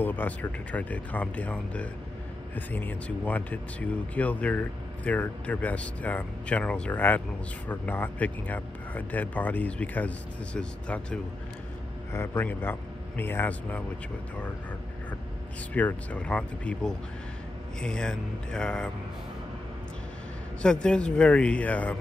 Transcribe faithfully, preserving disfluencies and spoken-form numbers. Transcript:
Filibuster to try to calm down the Athenians who wanted to kill their their their best um, generals or admirals for not picking up uh, dead bodies, because this is thought to uh, bring about miasma, which would, or, or, or spirits that would haunt the people. And um, so there's very um,